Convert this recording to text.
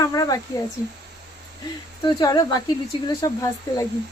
আমরা বাকি আছি। তো চলো বাকি লুচিগুলো সব ভাজতে লাগি।